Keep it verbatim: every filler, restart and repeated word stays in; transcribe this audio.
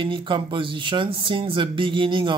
Any composition since the beginning of.